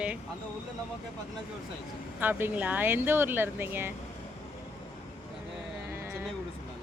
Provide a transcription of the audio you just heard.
அந்த ஊர்ல நமக்கு 15 வருஷம் ஆயிடுச்சு. அப்படிங்களா? எந்த ஊரில் இருந்தீங்க? அது சென்னை ஊர் சொன்னாங்க.